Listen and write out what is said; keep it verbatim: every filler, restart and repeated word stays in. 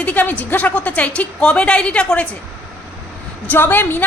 দিদিকে আমি জিজ্ঞাসা করতে চাই, ঠিক কবে ডায়েরিটা করেছে? যবে মিনা।